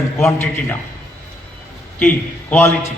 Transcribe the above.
Quantity না, কি quality.